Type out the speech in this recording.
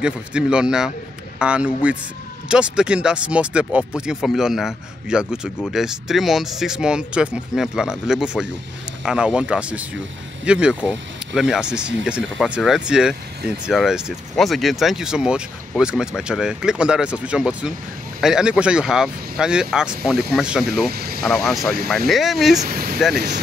Again for 15 million now, and with just taking that small step of putting 4 million now, you are good to go. There's 3 months, 6 months, 12 month payment plan available for you, and I want to assist you. Give me a call. Let me assist you in getting the property right here in Tiara Estate. Once again, thank you so much for always coming to my channel. Click on that red subscription button, and any question you have, kindly ask on the comment section below, and I'll answer you. My name is Dennis.